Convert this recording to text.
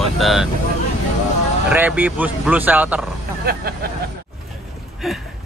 Wonten. Rebi Blue Shelter.